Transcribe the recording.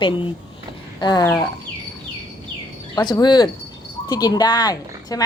เป็น วัชพืชที่กินได้ใช่ไหม